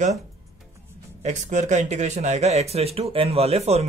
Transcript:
X square का integration आएगा x raise to N वाले फॉर्मूले।